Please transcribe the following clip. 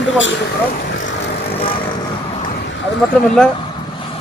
வேண்டுகோள் விடுக்கிறோம். அது மட்டும் இல்லை.